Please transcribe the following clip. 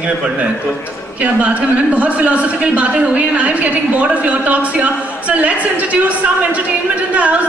में बढ़ना है तो। क्या बात है मनन, बहुत फिलोसॉफिकल बातें हो गई and I am getting bored of your talks here. So let's introduce some entertainment in the house.